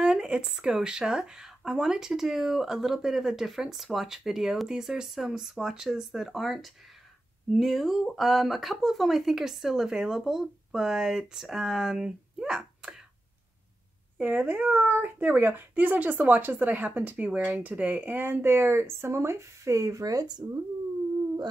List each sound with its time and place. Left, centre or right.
0.0 s speech: centre
14.1 s speech: right